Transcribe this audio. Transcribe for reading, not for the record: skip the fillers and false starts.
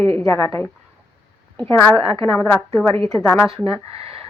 এই জায়গাটায়। এখানে আমাদের আত্মীয় বাড়ি গেছে জানাশোনা।